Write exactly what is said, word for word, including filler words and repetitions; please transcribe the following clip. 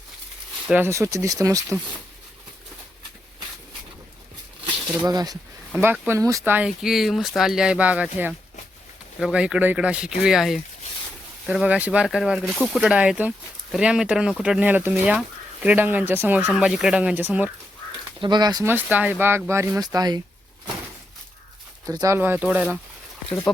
तर असं स्वच्छ दिसतं मस्त. तर बघा असं बाग पण मस्त आहे, केळी मस्त आली आहे बागात ह्या. तर बघा इकडं इकडं अशी केळी आहे. तर बघा अशी बारकारे बारकारे खूप कुटड आहेत. तर या मित्रांनो, कुटड न्यायला तुम्ही या क्रीडांगणच्या समोर, संभाजी क्रीडांगणच्या समोर. तर बघा असं मस्त आहे बाग, भारी मस्त आहे. तर चालू आहे तोडायला. तर.